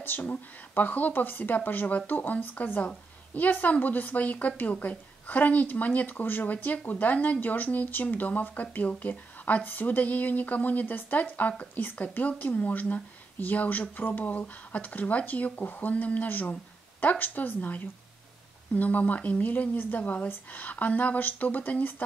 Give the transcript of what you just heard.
Похлопав себя по животу, он сказал: «Я сам буду своей копилкой. Хранить монетку в животе куда надежнее, чем дома в копилке. Отсюда ее никому не достать, а из копилки можно. Я уже пробовал открывать ее кухонным ножом, так что знаю». Но мама Эмиля не сдавалась. Она во что бы то ни стало.